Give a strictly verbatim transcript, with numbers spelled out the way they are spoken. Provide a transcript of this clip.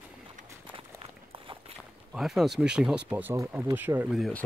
I found some interesting hotspots. I'll, I will share it with you at some.